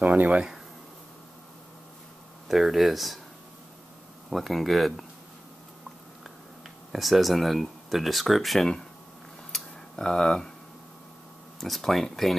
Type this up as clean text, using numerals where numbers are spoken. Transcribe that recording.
So anyway, there it is, looking good. It says in the description, this paint